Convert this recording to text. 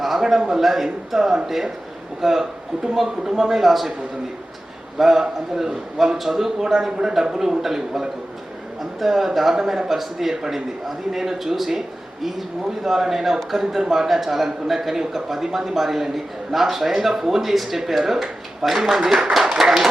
తాగడం వల్ల ఎంత అంటే ఒక కుటుంబమే లాస్ అయిపోతుంది. అసలు వాళ్ళు చదువుకోవడానికి కూడా డబ్బులు ఉండలేవు వాళ్ళకు. అంత దారుణమైన పరిస్థితి ఏర్పడింది. అది నేను చూసి ఈ మూవీ ద్వారానైనా ఒక్కరిద్దరు మారినా చాలనుకున్నా, కానీ ఒక 10 మంది మారిలండి. నాకు స్వయంగా ఫోన్ చేసి చెప్పారు 10 మంది. ఒక.